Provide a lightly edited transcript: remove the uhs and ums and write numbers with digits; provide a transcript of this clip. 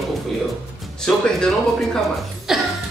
Fui eu. Se eu perder, eu não vou brincar mais.